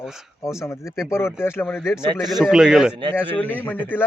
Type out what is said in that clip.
पावसामध्ये ते पेपरवरती असल्यामुळे देठ सुकले गेले. सुकलं गेलं. नॅचरली म्हणजे तिला.